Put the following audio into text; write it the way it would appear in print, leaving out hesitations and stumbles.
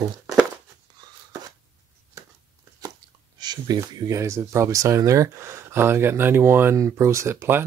Should be a few guys that probably sign in there. I got 91 Pro Set Platinum.